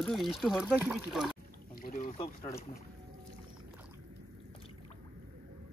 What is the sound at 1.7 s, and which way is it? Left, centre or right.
Pour, left.